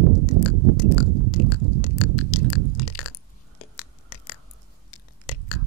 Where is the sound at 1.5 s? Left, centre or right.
Left.